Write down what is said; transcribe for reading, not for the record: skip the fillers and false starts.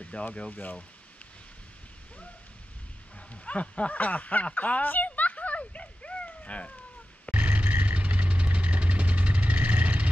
Doggo go. All right.